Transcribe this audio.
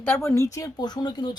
তারপর নিচের পোর্শনও কিন্তু।